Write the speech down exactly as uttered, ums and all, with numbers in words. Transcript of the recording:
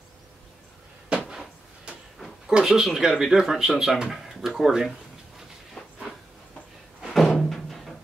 Of course, this one's gotta be different since I'm recording.